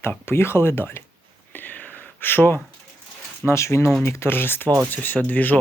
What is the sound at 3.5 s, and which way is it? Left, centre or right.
Speech, left.